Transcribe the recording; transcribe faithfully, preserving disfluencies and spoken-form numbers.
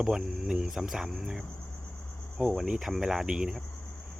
ขบวนหนึ่งสามสามนะครับ โอ้วันนี้ทำเวลาดีนะครับ